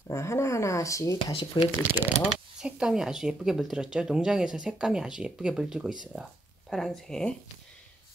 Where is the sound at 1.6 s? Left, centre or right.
Left.